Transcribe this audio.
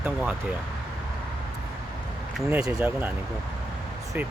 것 같아요. 국내 제작은 아니고 수입.